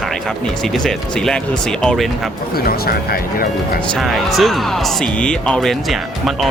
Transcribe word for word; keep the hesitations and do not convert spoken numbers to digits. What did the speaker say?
ายครับ นี่สีพิเศษ สีแรกคือสี orange ครับ ก็คือน้องชาไทยที่เราดูกัน ใช่ ซึ่งสี orange เนี่ยมัน